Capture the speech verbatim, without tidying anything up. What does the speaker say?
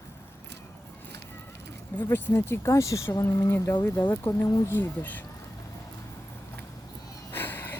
Вибачте, на тій каші, що вони мені дали, далеко не уїдеш.